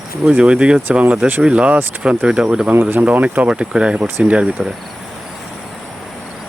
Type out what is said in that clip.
ওই যে ওইদিকে হচ্ছে বাংলাদেশ, ওই লাস্ট প্রান্তে ওইটা বাংলাদেশ। আমরা অনেকটা ওভারটেক করে আগে পড়ছি ইন্ডিয়ার ভিতরে।